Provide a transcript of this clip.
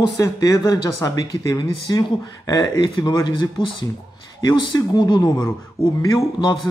Com certeza, a gente já sabe que termina em 5, esse número é divisível por 5. E o segundo número, o 1900.